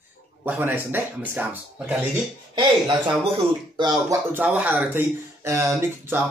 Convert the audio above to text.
Wax wanaagsan dheh ama iska aamus. Markaa layidhi, hey, like tusaale waxaad aragtay nin tusaale.